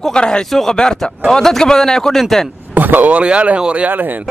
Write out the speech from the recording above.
Ku qarxay suuqa beerta oo dadka badan ay ku dhinteen. Waryaalaheen, waryaalaheen.